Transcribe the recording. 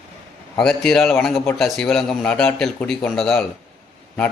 அகத்தியரால் வணங்கப்பட்ட சிவலிங்கம் நடாட்டில் குடிகொண்டதால்.